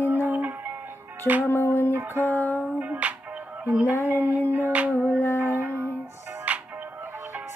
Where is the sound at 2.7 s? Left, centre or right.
Right.